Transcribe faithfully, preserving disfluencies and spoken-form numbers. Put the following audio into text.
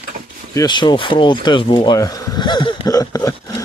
Піший оффроуд теж буває.